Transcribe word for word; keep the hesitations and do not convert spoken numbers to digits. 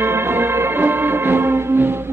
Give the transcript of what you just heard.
(no speech)